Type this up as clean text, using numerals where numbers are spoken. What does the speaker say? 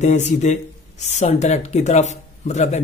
हैं सीधे Sun Direct की तरफ, मतलब।